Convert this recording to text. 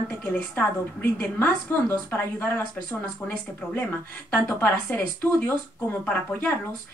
Que el Estado brinde más fondos para ayudar a las personas con este problema, tanto para hacer estudios como para apoyarlos.